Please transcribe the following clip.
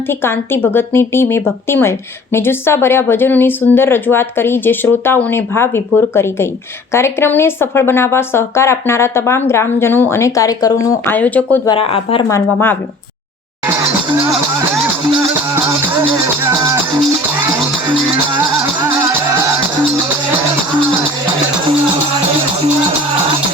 કાંતિ ભગતની ટીમે ભક્તિમય અને જુસ્સાભર્યા ભજનોની સુંદર રજૂઆત કરી, જે શ્રોતાઓને ભાવ વિભોર કરી ગઈ. કાર્યક્રમને સફળ બનાવવા સહકાર આપનારા તમામ ગ્રામજનો અને કાર્યકરોનો આયોજકો દ્વારા આભાર માનવામાં આવ્યો.